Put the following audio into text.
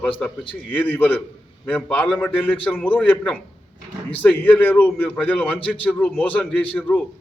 Bus తప్పించి ఏది ఇవ్వలేరు. మేము పార్లమెంట్ ఎలక్షన్ ముందు కూడా చెప్పినాం, ఇస్తే ఇయ్యలేరు, మీరు ప్రజలను వంచిర్రు, మోసం చేసిండ్రు.